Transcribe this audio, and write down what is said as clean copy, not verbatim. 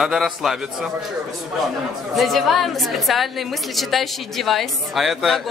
Надо расслабиться. Надеваем специальный мыслечитающий девайс. А это